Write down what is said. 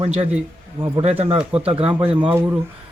పంచాయతీ మా బుడ్రాయితండ కొత్త గ్రామ పంచాయతీ మా ఊరు.